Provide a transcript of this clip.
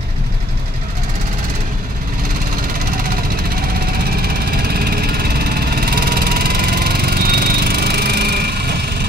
(no speech)